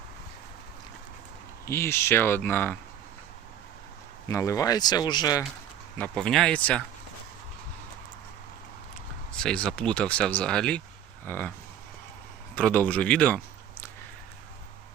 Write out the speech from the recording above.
І ще одна наливається вже, наповняється. Цей заплутався взагалі. Продовжу відео.